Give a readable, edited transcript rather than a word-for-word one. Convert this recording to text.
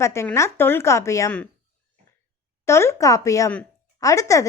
பார்த்தீங்கன்னா தொல்காப்பியம். தொல்காப்பியம். அடுத்தது.